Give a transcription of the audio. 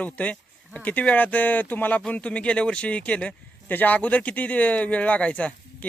होतंय. किती वेळात तुम्हाला पण तुम्ही गेल्या वर्षी केलं, त्याच्या अगोदर किती वेळ लागायचा? की?